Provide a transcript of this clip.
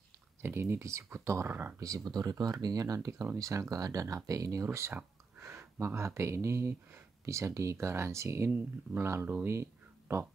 Jadi ini distributor. Distributor itu artinya nanti kalau misalnya keadaan HP ini rusak, maka HP ini bisa digaransiin melalui toko.